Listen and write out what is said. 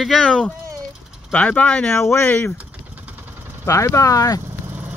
You go. Bye-bye now, wave. Bye-bye.